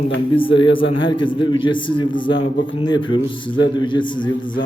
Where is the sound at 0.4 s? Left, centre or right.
Left.